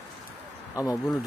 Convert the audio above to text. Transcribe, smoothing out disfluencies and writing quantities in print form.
Ama bunu